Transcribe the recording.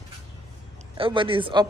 Everybody is up.